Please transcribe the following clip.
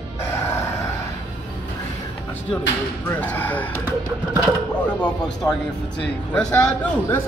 I still didn't really press. Okay. Bro, that motherfucker start getting fatigued. That's how I do. That's